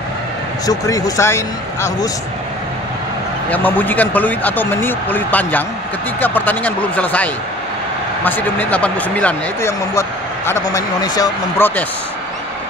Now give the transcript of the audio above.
Syukri Husain Albus yang membunyikan peluit atau meniup peluit panjang ketika pertandingan belum selesai. Masih di menit 89, ya, itu yang membuat ada pemain Indonesia memprotes.